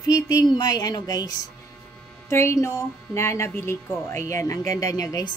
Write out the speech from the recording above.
Fitting my ano guys, terno na nabili ko. Ayan, ang ganda niya guys.